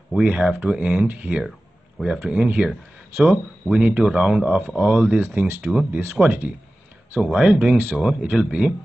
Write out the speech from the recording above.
We have to end here. We have to end here. So we need to round off all these things to this quantity. So while doing so, it will be